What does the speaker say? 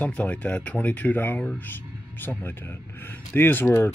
Something like that, $22, something like that. These were